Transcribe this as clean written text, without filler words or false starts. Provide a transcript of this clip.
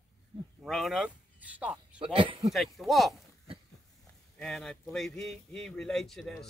Roanoke stops, won't take the wall. And I believe he relates it as